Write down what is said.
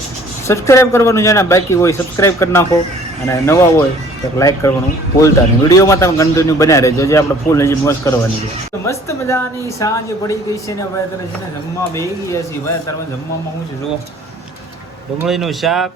Subscribe કરવાનું જેના બાકી હોય સબસ્ક્રાઈબ કરી નાખો અને નવા હોય તો લાઈક કરવાનું ભૂલતા નહીં. વિડીયોમાં તમે કન્ટિન્યુ બન્યા રહેજો, જે આપણે ફૂલ હજી મોજ કરવાની છે. મસ્ત મજાની સાંજ પડી ગઈ છે ને હવે અત્યારે છે ને જમવા બેસી ગયા છીએ. ભાઈ, અત્યારે જમવામાં શું છે જુઓ, ડુંગળીનું શાક.